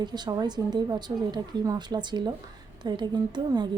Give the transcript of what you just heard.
দেখে সবাই চিনতেই পারছো যে এটা কী মশলা ছিল। তো এটা কিন্তু ম্যাগি।